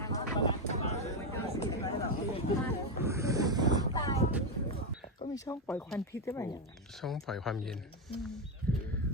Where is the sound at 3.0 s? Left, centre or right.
Centre.